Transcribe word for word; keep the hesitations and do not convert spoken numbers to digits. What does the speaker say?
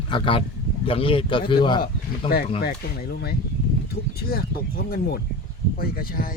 อากาศอย่างนี้ก็คือว่ามันต้อง แปลก ตกนะ แปลกตรงไหนรู้ไหม ทุกเชือกตกพร้อมกันหมดพอเอกชัย